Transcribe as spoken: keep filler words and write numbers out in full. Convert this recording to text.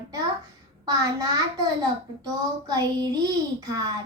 पानात लपतो कैरी खात.